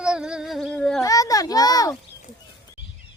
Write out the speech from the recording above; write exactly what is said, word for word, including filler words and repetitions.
એ દરજો.